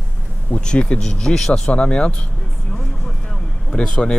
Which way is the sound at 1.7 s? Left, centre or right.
Left.